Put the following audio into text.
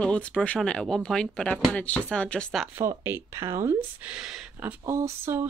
Clothes brush on it at one point, but I've managed to sell just that for £8. I've also